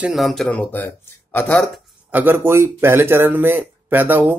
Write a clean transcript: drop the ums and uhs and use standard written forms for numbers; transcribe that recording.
नामचरण होता है। अर्थात अगर कोई पहले चरण में पैदा हो।